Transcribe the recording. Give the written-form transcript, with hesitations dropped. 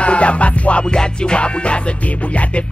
Bouya paswa, bouya tiwa, bouya seki, bouya te.